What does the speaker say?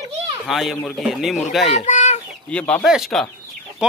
हाँ ये मुर्गी है, नहीं मुर्गा है ये बाबा है इसका।